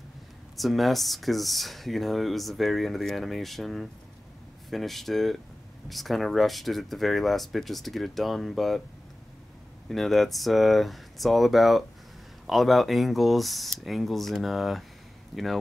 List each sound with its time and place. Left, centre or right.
0.6 s speech: centre
9.8 s speech: centre